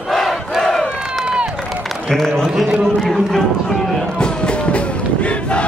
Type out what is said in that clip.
네, 언제처럼 기분 좋은 소리네요.